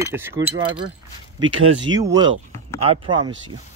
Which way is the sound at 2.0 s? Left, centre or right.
Centre.